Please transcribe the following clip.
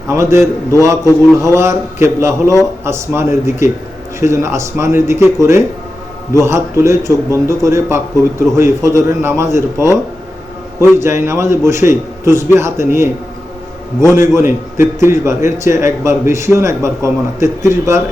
আমাদের দোয়া কবুল হওয়ার কেবলা হলো আসমানের দিকে, সেজন্য আসমানের দিকে করে দুহাত তুলে চোখ বন্ধ করে পাক পবিত্র হয়ে ফজরের নামাজের পর ওই যাই নামাজে বসেই তসবিহ হাতে নিয়ে গনে গনে 33 বার, এর চেয়ে একবার বেশিও না একবার কমও না, 33 বার।